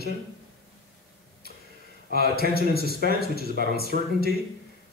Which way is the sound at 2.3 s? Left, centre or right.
Left.